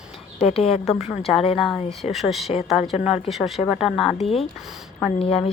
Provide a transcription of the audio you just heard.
পেটে একদম জারে না সর্ষে, তার জন্য আর কি সর্ষে বাটা না দিয়েই মানে নিরামিষ।